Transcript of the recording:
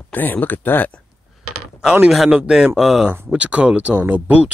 Damn, look at that. I don't even have no damn, what you call it on, no boots.